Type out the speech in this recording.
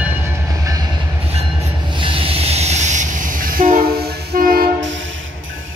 (no speech)